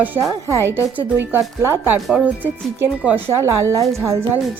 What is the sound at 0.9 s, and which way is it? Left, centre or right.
Speech, right.